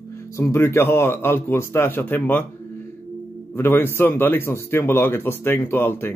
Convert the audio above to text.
Som brukar ha alkohol stashat hemma. För det var ju en söndag liksom, Systembolaget var stängt och allting.